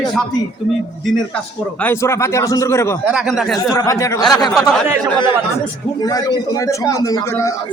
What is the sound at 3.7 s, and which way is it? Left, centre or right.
Speech, centre.